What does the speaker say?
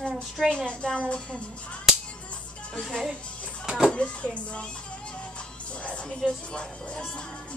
I'm gonna straighten it, then I'm gonna trim it. Okay. No, I'm just kidding, bro. Alright, let me just grab this.